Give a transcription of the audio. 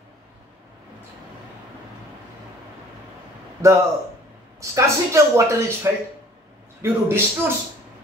The scarcity of water is felt due to disputes.